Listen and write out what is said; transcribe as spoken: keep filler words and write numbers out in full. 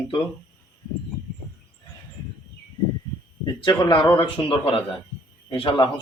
কিন্তু ইচ্ছে করলে আরো অনেক সুন্দর করা যায় ইনশাল্লাহ। এখন।